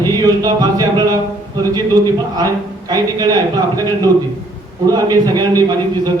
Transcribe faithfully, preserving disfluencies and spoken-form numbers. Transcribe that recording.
ही योजना फारशी आपल्याला परिचित नव्हती, पण आहे, काही ठिकाणी आहे, पण आपल्याकडे नव्हती. म्हणून आम्ही सगळ्यांनी माझी ती.